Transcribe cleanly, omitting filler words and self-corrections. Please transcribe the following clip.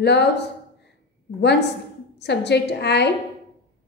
Loves, one subject I.